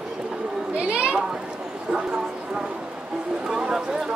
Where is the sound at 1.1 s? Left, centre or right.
Centre.